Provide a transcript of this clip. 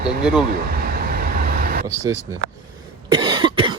Dengeli oluyor. O ses ne?